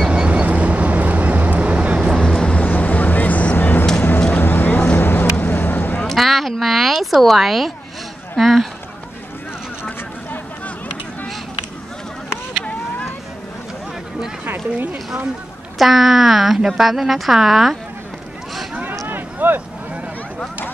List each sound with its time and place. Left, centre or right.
0.1 s vehicle: right
2.1 s vehicle: centre
2.5 s vehicle: left
3.5 s music: left
4.4 s vehicle: left
5.4 s boat: left
6.0 s a sound: centre
8.4 s speech: centre
14.4 s a sound: right
15.8 s a woman's voice: centre
19.0 s a sound: right